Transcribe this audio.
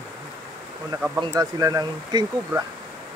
O nakabangga sila ng King Cobra.